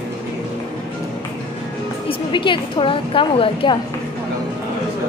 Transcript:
इसमें भी क्या थोड़ा कम होगा क्या?